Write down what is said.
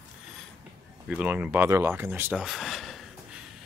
People don't even bother locking their stuff.